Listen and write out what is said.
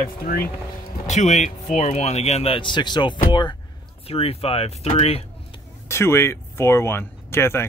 3 2841. Again, that's 604-353-2841. Okay, thanks.